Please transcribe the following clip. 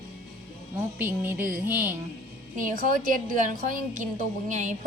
หมูปิ้งนี่ดื้อแฮง นี่เขา 7 เดือนเขายังกินโตบักใหญ่